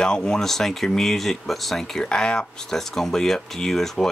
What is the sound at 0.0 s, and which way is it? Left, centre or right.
Speech, centre.